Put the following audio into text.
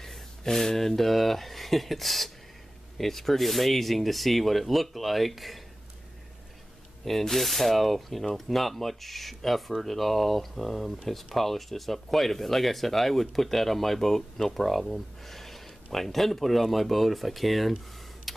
And it's pretty amazing to see what it looked like and just how, you know, not much effort at all has polished this up quite a bit. Like I said, I would put that on my boat, no problem. I intend to put it on my boat if I can.